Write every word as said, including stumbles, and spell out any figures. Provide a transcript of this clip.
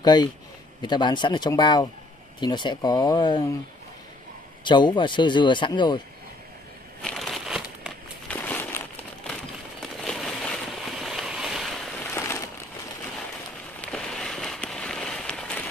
Cây người ta bán sẵn ở trong bao thì nó sẽ có trấu và xơ dừa sẵn rồi.